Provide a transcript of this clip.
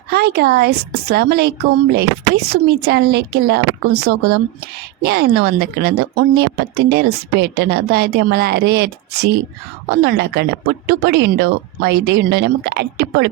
Hi guys, അസ്സലാമു അലൈക്കും. Life by Sumi ചാനലിലേക്ക് എല്ലാവർക്കും സ്വാഗതം. ഞാൻ ഇന്ന് വന്നിരിക്കുന്നത് ഉണ്ണിയപ്പത്തിന്റെ റെസിപ്പി ആയിട്ടാണ്. അതായത് നമ്മൾ അരയരച്ച് ഒന്നും ഉണ്ടാക്കണ്ട, പുട്ടുപൊടി ഉണ്ടോ മൈദയുണ്ടോ, നമുക്ക് അടിപൊളി.